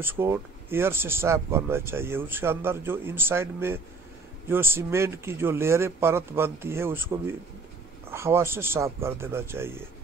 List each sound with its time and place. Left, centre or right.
0.0 s speech: centre